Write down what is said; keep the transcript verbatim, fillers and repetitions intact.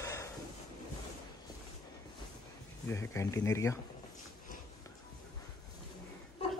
यह है canteen area.